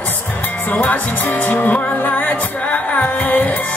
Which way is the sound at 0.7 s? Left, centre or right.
Left.